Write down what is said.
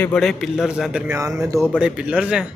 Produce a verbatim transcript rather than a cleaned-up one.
बड़े पिलर्स हैं, दरमियान में दो बड़े पिलर्स हैं।